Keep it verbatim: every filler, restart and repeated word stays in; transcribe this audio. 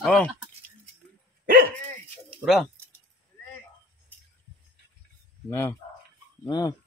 Oh. Tura. Na. Na.